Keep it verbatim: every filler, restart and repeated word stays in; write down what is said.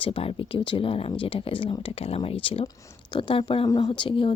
Barbecue ছিল, আর আমি যেটা খাইছিলাম ওটা ক্যালামারি ছিল। তো তারপর আমরা হচ্ছে গিয়ে।